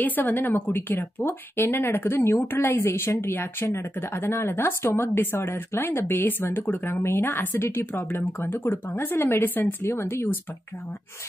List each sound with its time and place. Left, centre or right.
0.0 s speech: left
2.8 s speech: left
7.0 s speech: left